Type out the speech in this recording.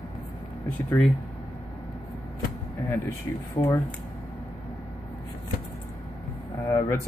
Issue 3 and issue 4. Red